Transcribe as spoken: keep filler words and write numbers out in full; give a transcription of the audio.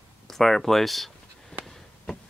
Fireplace.